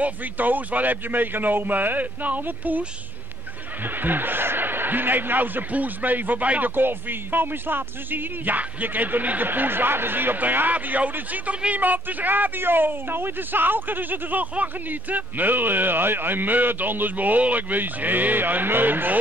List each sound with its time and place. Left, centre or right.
0.0 s speech: right
3.8 s speech: right
6.7 s speech: right